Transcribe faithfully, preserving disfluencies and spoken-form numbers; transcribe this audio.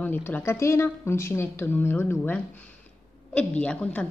Abbiamo detto la catena, uncinetto numero due e via con tanta.